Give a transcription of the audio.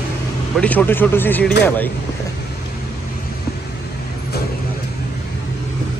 बड़ी छोटी छोटी सी सीढ़ियाँ हैं भाई।